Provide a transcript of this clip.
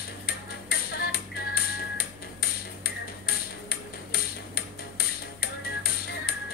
(no speech)